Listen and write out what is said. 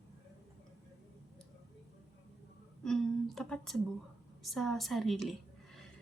Tapat sa sarili.